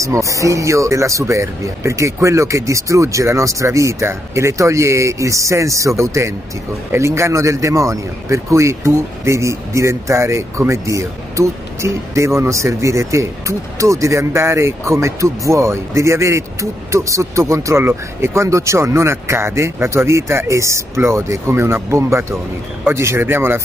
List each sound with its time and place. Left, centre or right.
0.0 s a man's voice: right